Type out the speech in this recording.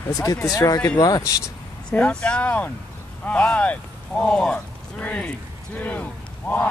Let's get this rocket launched. Countdown. 5, 4, 3, 2, 1.